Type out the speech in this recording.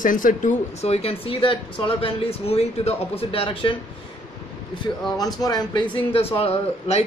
Sensor 2. So you can see that solar panel is moving to the opposite direction. If you, once more I am placing the light.